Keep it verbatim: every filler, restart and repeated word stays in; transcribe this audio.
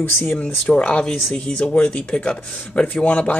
See him in the store, obviously he's a worthy pickup. But if you want to buy